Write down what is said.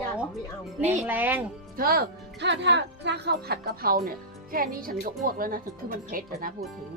ไม่เอา แรงแรง เธอถ้าข้าวผัดกะเพราเนี่ย แค่นี้ฉันก็อ้วกแล้วนะคือมันเผ็ดอะนะพูดถึง